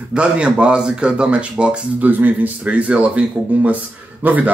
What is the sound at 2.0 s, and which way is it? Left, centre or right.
Speech, right.